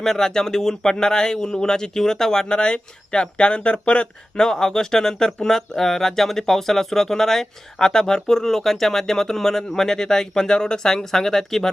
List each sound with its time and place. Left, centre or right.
0.0 s speech: centre; by 4.1 s left
4.4 s speech: centre